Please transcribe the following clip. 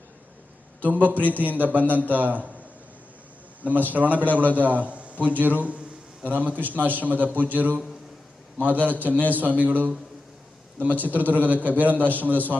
ತುಂಬ ಪ್ರೀತಿಯಿಂದ ಬಂದಂಥ ನಮ್ಮ ಶ್ರವಣಬೆಳಗೊಳದ ಪೂಜ್ಯರು, ರಾಮಕೃಷ್ಣಾಶ್ರಮದ ಪೂಜ್ಯರು, ಮಾದಾರ ಚೆನ್ನಯ್ಯ ಸ್ವಾಮಿಗಳು, ನಮ್ಮ ಚಿತ್ರದುರ್ಗದ ಕಬೀರಾನಂದ ಆಶ್ರಮದ ಸ್ವಾಮಿ.